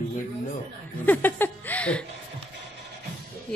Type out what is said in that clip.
You wouldn't know.